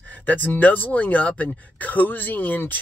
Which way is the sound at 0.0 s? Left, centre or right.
Left.